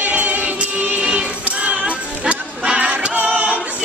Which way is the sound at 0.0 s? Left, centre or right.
Right.